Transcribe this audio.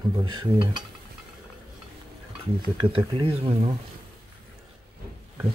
Большие какие-то катаклизмы, но, как